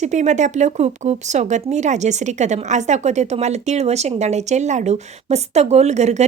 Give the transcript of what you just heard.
रेसिपीमध्ये आपलं खूप खूप स्वागत. मी राजश्री कदम. आज दाखवते तुम्हाला तीळ व शेंगदाण्याचे लाडू. मस्त गोल गरगर.